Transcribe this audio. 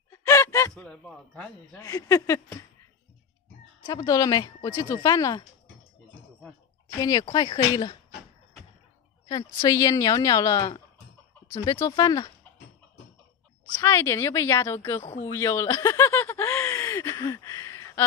出来帮我看一下。差不多了没？我去煮饭了。你去煮饭。天也快黑了，看炊烟袅袅了，准备做饭了。差一点又被丫头哥忽悠了。